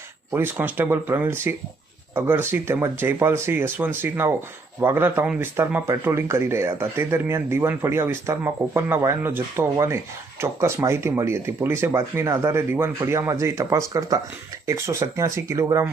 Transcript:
Police constable Pravinsinh Agarsinh તેમજ Jaypalsinh યશવંતસિંહનાઓ Vagra town વિસ્તારમાં patrolling કરી રહ્યા હતા. તે દરમિયાન દીવાન ફળિયા વિસ્તારમાં કોપરના વાયરનો જથ્થો હોવાની ચોક્કસ માહિતી મળી હતી. પોલીસે બાતમીના આધારે દીવાન ફળિયામાં જઈ તપાસ કરતા 187 કિલોગ્રામ.